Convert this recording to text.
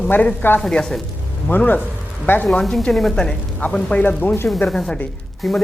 मर्यादित काळासाठी असेल. म्हणूनच बॅच लॉन्चिंगच्या निमित्ताने आपण पहिल्या 200 विद्यार्थ्यांसाठी फीमध्ये.